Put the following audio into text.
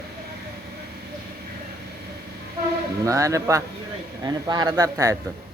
না, এনে পাহারাদার থাকে তো।